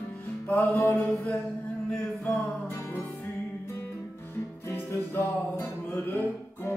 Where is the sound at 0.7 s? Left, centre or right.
Left.